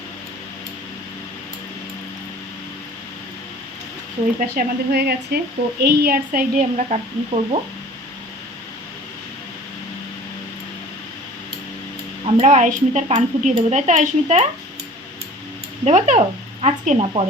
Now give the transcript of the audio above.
তো ওই পাশে আমাদের হয়ে গেছে। তো এই ইয়ার সাইডে আমরা কাটিং করব। আমরাও আয়ুষ্মিতার কান ফুটিয়ে দেবো, তাই তো আয়ুষ্মিতা? দেবো তো? আজকে না, পরে।